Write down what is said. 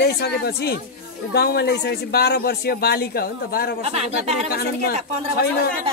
ल्याइसकेपछि गाउँमा ल्याइसकेपछि 12 वर्षीय बालिका हो नि त, 12 वर्षको त कुनै कानुनमा छैन।